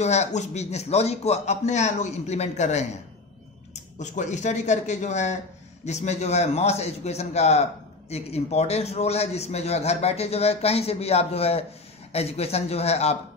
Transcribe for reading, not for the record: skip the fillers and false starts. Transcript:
जो है उस बिजनेस लॉजिक को अपने यहाँ लोग इम्प्लीमेंट कर रहे हैं, उसको स्टडी करके जो है, जिसमें जो है मास एजुकेशन का एक इम्पोर्टेंट रोल है, जिसमें जो है घर बैठे जो है कहीं से भी आप जो है एजुकेशन जो है आप।